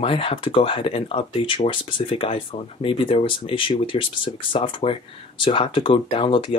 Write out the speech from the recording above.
Might have to go ahead and update your specific iPhone. Maybe there was some issue with your specific software, so you'll have to go download the